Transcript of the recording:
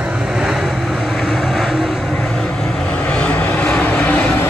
(no speech)